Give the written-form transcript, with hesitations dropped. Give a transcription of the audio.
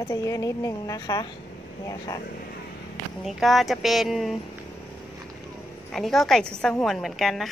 ก็จะเยอะนิดนึงนะคะ เนี่ยค่ะ อันนี้ก็จะเป็น อันนี้ก็ไก่สุดสงวนเหมือนกันนะ